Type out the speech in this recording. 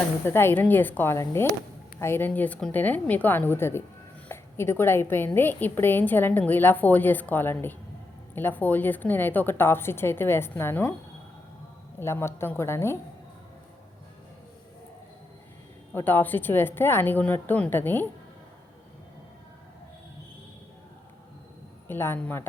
అణుగుతుంది. Iron చేసుకోవాలండి. Iron చేసుకుంటేనే మీకు అణుగుతుంది. ఇది కూడా అయిపోయింది. ఇప్పుడు ఏం చేయాలంటే ఇలా ఫోల్డ్ చేసుకోవాలండి. ఇలా ఫోల్డ్ చేసుకుని నేనైతే ఒక టాప్ స్టిచ్ అయితే వేస్తున్నాను. ఇలా మొత్తం కూడాని ఒక టాప్ స్టిచ్ వేస్తే అణిగున్నట్టు ఉంటుంది. ఇలా అన్నమాట.